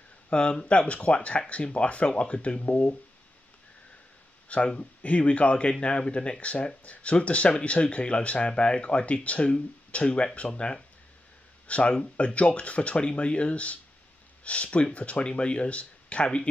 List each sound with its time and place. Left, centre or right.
0.3 s speech: left
4.5 s speech: left
11.6 s a sound: left
12.4 s speech: left